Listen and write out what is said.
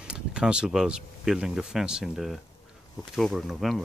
The council was building the fence in the October, November.